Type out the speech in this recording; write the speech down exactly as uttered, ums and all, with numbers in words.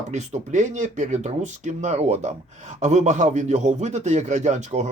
Преступление перед русским народом. А вимагав він його видати як радянського.